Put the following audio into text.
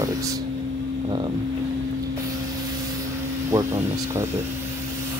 Products work on this carpet.